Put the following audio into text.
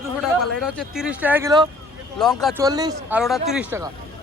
200 টাকা পাল্লা। এটা হচ্ছে 30 টাকা কিলো, লঙ্কা 40 আর ওটা 30 টাকা।